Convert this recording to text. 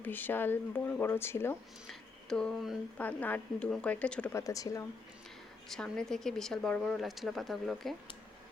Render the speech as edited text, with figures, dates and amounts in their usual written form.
বিশাল বড় বড় ছিল। তো আর কয়েকটা ছোটো পাতা ছিল। সামনে থেকে বিশাল বড় বড় লাগছিলো পাতাগুলোকে।